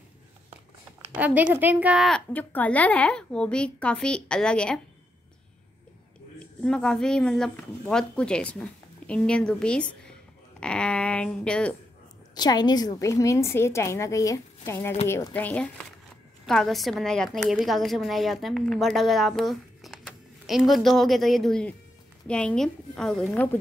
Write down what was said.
और आप देख सकते हैं इनका जो कलर है वो भी काफ़ी अलग है। इसमें काफ़ी मतलब बहुत कुछ है इसमें। Indian rupees and Chinese rupee means ये चाइना का ही है, चाइना का ये होते हैं, ये कागज़ से बनाए जाते हैं, ये भी कागज़ से बनाए जाते हैं। बट अगर आप इनको धोगे तो ये धुल जाएंगे और इनका कुछ।